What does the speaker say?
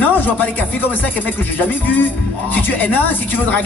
Non, je vois pas les cafés comme ça, qu'un mec que j'ai jamais vu. Si tu, eh non, si tu veux draguer.